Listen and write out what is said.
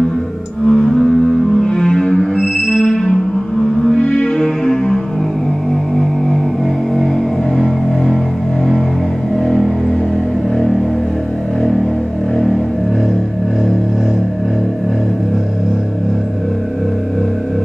(no speech)